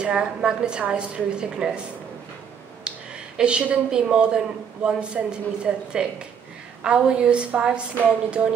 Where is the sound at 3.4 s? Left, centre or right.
Centre.